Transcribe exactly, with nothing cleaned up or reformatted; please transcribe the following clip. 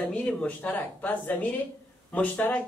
ضمیر مشترک. پس ضمیر مشترک.